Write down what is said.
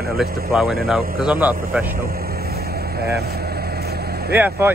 To lift the plough in and out because I'm not a professional. Yeah, I thought